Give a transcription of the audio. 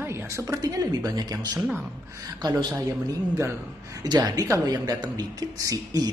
Sepertinya lebih banyak yang senang kalau saya meninggal. Jadi kalau yang datang dikit, si.